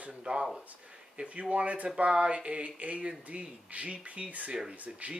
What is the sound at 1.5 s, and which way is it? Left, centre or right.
Speech, right.